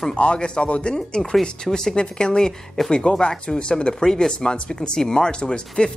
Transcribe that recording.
From August, although it didn't increase too significantly. If we go back to some of the previous months, we can see March there was